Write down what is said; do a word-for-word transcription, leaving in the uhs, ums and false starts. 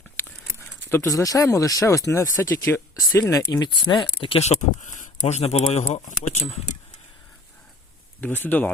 Тобто залишаємо лише основне все тільки сильне і міцне, таке, щоб можна було його потім довести до ладу.